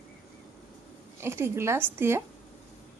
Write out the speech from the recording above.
একটি গ্লাস দিয়ে।